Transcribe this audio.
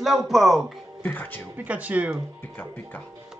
Slowpoke. Pikachu. Pikachu. Pika Pika.